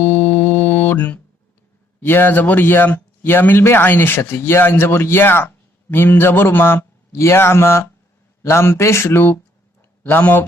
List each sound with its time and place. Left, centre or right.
0.0 s music: left
2.0 s speech: left
7.1 s speech: left